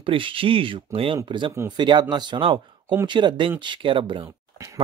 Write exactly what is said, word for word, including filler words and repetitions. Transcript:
Prestígio, ganhando, por exemplo, um feriado nacional, como Tiradentes, que era branco.